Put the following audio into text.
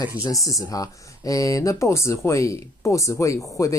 提升40%。那 BOSS 会被。